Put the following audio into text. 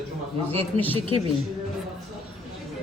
172 bin.